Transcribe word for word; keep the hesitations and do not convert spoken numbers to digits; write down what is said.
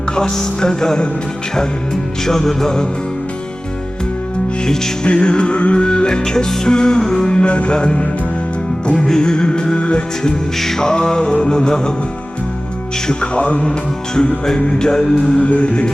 Kastederken canına, hiçbir leke sürmeden bu milletin şanına çıkan tüm engelleri.